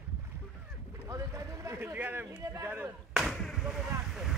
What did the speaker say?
Oh, this guy doing the backflip. You got him. He did a backflip. Double backflip.